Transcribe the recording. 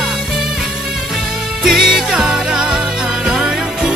Tiga.